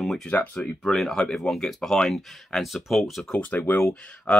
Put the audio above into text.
which is absolutely brilliant. I hope everyone gets behind and supports. Of course they will.